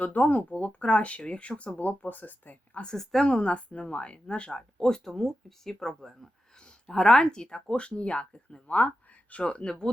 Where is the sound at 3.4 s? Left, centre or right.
Left; by 6.5 s centre.